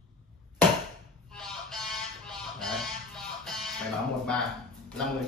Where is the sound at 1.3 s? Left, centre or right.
Centre.